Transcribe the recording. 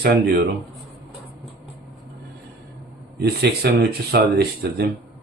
Diyorum. 180 ile 3'ü sadeleştirdim.